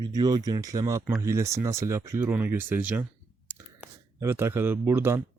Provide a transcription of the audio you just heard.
Video görüntüleme atma hilesi nasıl yapılıyor, onu göstereceğim. Evet arkadaşlar, buradan.